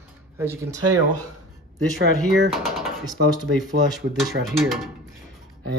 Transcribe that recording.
As you can tell, this right here is supposed to be flush with this right here.